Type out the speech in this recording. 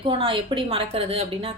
நான் எப்படி மறக்கிறது அப்படின்னா.